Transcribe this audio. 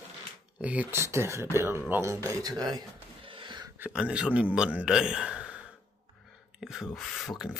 It's definitely been a long day today. And it's only Monday. It feels fucking